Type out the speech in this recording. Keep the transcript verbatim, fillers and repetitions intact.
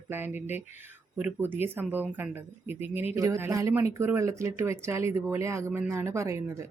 പ്ലാന്റിന്റെ ഒരു പുതിയ സംഭവം കണ്ടത്. ഇതിങ്ങനെ ഇരുപത്തിനാല് മണിക്കൂർ വെള്ളത്തിലിട്ട് വെച്ചാൽ ഇതുപോലെ ആകുമെന്നാണ് പറയുന്നത്.